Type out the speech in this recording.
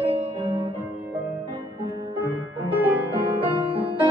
(no speech)